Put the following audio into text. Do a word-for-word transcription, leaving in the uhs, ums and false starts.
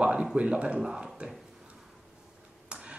Quali quella per l'arte.